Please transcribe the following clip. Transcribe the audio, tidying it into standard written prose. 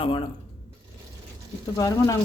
வேணும். இப்போ பாருங்கள், நாங்கள்.